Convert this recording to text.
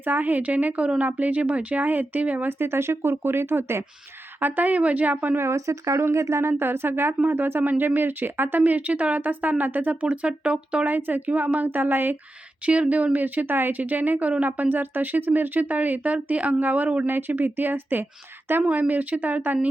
आहे, जेणेकरून आपली जी भजी आहे ती व्यवस्थित अशी कुरकुरीत होते. आता ही भजी आपण व्यवस्थित काढून घेतल्यानंतर सगळ्यात महत्त्वाचं म्हणजे मिरची. आता मिरची तळत असताना त्याचं पुढचं टोक तोडायचं किंवा मग त्याला एक चीर देऊन मिरची तळायची, जेणेकरून आपण जर तशीच मिरची तळली तर ती अंगावर उडण्याची भीती असते. त्यामुळे मिरची तळताना.